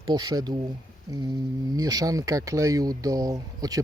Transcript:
Poszedł mieszanka kleju do ocieplenia.